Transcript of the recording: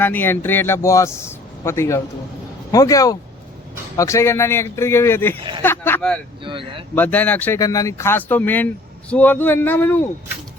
ખન્નાની entry એટલે boss, પતી ગયું હતું. હું કેવું, અક્ષય ખન્નાની એન્ટ્રી કેવી હતી? બધાને અક્ષય ખન્નાની ખાસ તો મેન શું હતું એનું નામ એનું?